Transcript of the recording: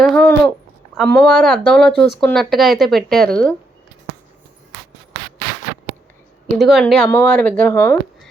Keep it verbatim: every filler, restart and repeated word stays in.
విగ్రహం అమ్మవారు అద్దంలో చూసుకున్నట్టుగా అయితే పెట్టారు. ఇదిగోండి అమ్మవారి విగ్రహం.